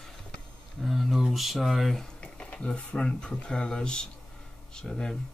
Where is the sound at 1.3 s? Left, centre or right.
Centre.